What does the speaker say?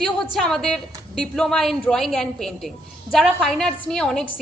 হচ্ছে আমাদের diploma in drawing and painting. যারা ফাইন আর্টস নিয়ে অনেক।